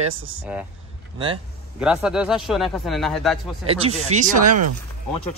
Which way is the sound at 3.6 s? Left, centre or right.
Centre.